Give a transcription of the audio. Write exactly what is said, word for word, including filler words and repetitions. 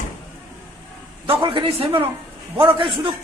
দখল খেয়ে সাইমানো বড় শুধু।